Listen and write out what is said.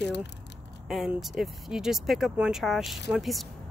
And if you just pick up one piece.